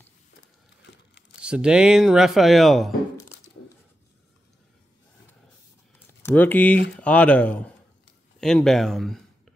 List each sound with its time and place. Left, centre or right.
0.9 s crumpling: left
1.4 s speech: centre
6.2 s speech: centre